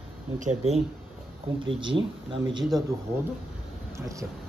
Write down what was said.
Um que é bem compridinho, na medida do rodo. Aqui, ó.